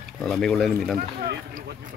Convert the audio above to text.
Con el amigo Lenny Miranda.